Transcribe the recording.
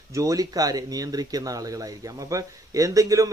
ജോലിക്കാരെ നിയന്ത്രിക്കുന്ന ആളുകളായിരിക്കാം. അപ്പൊ എന്തെങ്കിലും